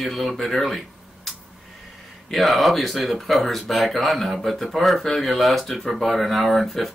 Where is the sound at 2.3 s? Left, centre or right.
Centre.